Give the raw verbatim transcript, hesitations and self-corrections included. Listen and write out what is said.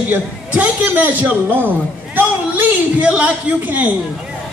Take him as your Lord. Don't leave here like you came.